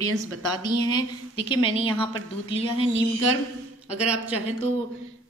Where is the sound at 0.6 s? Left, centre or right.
Centre.